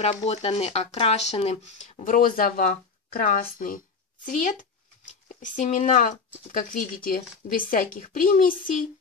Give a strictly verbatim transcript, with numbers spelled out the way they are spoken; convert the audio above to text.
Обработаны, окрашены в розово-красный цвет. Семена, как видите, без всяких примесей.